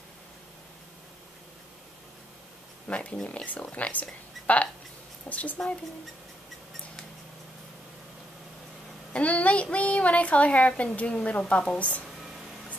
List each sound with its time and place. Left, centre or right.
2.9 s a woman's voice: left
9.1 s a woman's voice: left